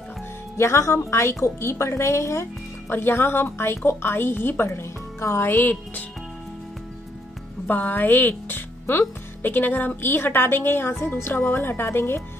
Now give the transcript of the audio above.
यहाँ हम आई को ई पढ़ रहे हैं और यहाँ हम आई को आई ही पढ़ रहे हैं, काइट, बाइट। लेकिन अगर हम ई हटा देंगे, यहाँ से दूसरा वॉवल हटा देंगे।